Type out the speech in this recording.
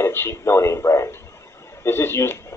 A cheap no-name brand. This is used.